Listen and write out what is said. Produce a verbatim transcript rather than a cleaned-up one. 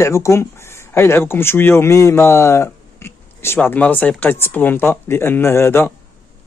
يلعبكم هيلعبكم شوية ومي ما شي بعض المرات غيبقى يتبلونطا، لأن هذا.